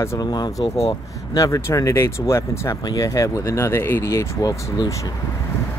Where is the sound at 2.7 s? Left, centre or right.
Left.